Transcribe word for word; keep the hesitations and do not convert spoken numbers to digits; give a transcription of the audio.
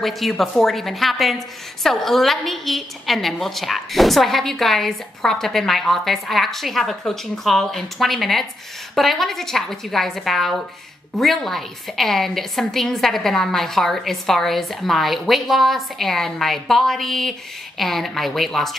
With you before it even happens. So let me eat and then we'll chat. So I have you guys propped up in my office. I actually have a coaching call in twenty minutes, but I wanted to chat with you guys about real life and some things that have been on my heart as far as my weight loss and my body and my weight loss